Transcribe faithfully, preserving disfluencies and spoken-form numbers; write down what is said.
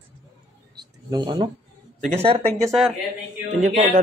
Nung ano? Sige sir, thank you sir. Yeah, thank you. Thank you po.